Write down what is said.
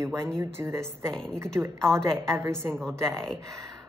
When you do this thing, you could do it all day, every single day.